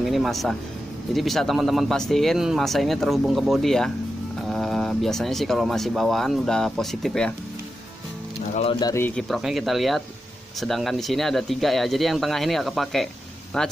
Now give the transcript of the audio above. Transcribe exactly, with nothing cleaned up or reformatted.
Ini massa. Jadi bisa teman-teman pastiin massa ini terhubung ke bodi ya. E, biasanya sih kalau masih bawaan udah positif ya. Nah, kalau dari kiproknya kita lihat, sedangkan di sini ada tiga ya. Jadi yang tengah ini nggak kepake. Nah,